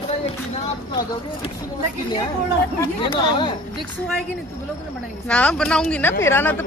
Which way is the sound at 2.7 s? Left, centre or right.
Centre.